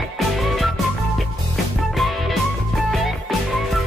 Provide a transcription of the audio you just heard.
(no speech)